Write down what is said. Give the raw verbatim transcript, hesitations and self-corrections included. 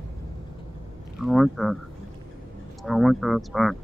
I don't like that. I don't like that it's back.